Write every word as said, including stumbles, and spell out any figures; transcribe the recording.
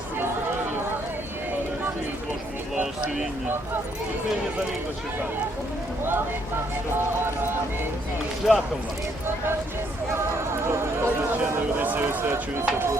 Мирі, всі в Божому благословінні. І нині за рік дочекати. Святом вас! Священної водиці освячується.